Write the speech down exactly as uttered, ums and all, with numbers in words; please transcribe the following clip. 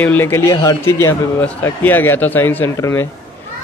उलने के लिए हर चीज़ यहाँ पे व्यवस्था किया गया था साइंस सेंटर में।